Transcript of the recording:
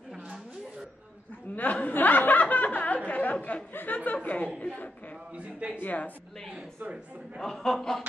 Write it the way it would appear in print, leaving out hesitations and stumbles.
No. Okay. That's okay. It's okay. Is it text? Yeah. Sorry.